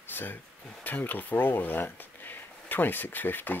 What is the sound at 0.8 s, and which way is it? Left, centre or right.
Speech, left.